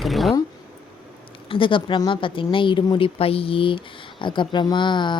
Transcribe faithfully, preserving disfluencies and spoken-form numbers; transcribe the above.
அதுக்கப்புறமா பார்த்திங்கன்னா இருமுடி பை, அதுக்கப்புறமா.